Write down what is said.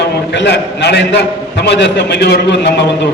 ಎಲ್ಲ ನಾಳೆಯಿಂದ ಸಮಾಜ ಮುಗಿಯುವವರೆಗೂ ನಮ್ಮ ಒಂದು.